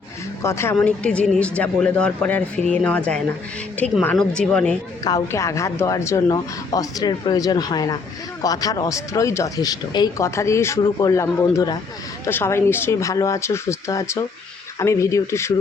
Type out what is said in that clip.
কথা এমন একটি জিনিস যা বলে দেওয়ার পরে আর ফিরিয়ে নেওয়া যায় না। ঠিক মানব জীবনে কাউকে আঘাত দেওয়ার জন্য অস্ত্রের প্রয়োজন হয় না, কথার অস্ত্রই যথেষ্ট। এই কথা দিয়ে শুরু করলাম বন্ধুরা। তো সবাই নিশ্চয়ই ভালো আছো, সুস্থ আছো। আমি ভিডিওটি শুরু।